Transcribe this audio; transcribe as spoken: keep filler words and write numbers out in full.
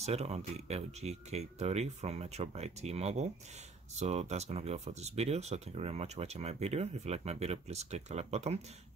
On the L G K thirty from Metro by T-Mobile. So that's gonna be all for this video. So thank you very much for watching my video. If you like my video, please click the like button.